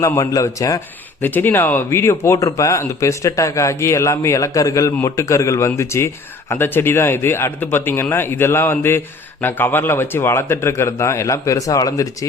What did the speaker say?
தான் மண்ணில் வச்சேன். இந்த செடி நான் வீடியோ போட்டிருப்பேன். அந்த பெஸ்ட் அட்டாக் ஆகி எல்லாமே இலக்கர்கள் மொட்டுக்கர்கள் வந்துச்சு. அந்த செடி தான் இது. அடுத்து பார்த்தீங்கன்னா இதெல்லாம் வந்து நான் கவரில் வச்சு வளர்த்துட்டு இருக்கிறது தான். எல்லாம் பெருசாக வளர்ந்துருச்சு.